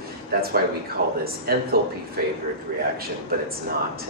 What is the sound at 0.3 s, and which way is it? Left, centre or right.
Speech, right.